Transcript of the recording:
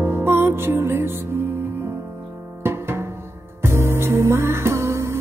Won't you listen to my heart?